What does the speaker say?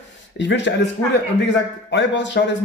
Ich wünsche dir alles Gute und wie gesagt, Eubos, schau dir das